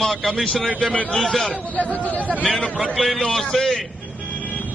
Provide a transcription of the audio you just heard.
మా కమిషనర్ అయితే మీరు చూశారు, నేను ప్రొక్లైన్ లో వస్తే.